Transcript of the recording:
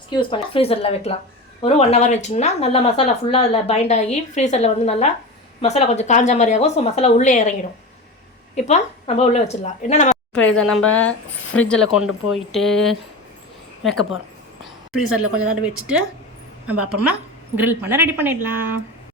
Squeeze பண்ணி ஃப்ரீசரில் வைக்கலாம். ஒரு 1 ஹவர் வச்சோம்னா நல்லா மசாலா ஃபுல்லாக அதில் பைண்ட் ஆகி ஃப்ரீசரில் வந்து நல்லா மசாலா கொஞ்சம் காஞ்ச மாதிரி ஆகும். ஸோ மசாலா உள்ளே இறங்கிடும். இப்போ நம்ம உள்ளே வச்சிடலாம். என்ன நம்ம இப்போ இதை நம்ம ஃப்ரிட்ஜில் கொண்டு போயிட்டு வைக்க போகிறோம். ஃப்ரீசரில் கொஞ்ச நேரம் வச்சுட்டு நம்ம அப்புறமா கிரில் பண்ண ரெடி பண்ணிடலாம்.